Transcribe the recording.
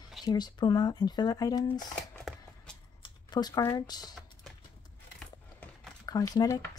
Here's Puma and Fila items, postcards, cosmetics.